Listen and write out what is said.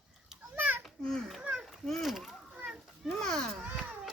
என்னம்மா?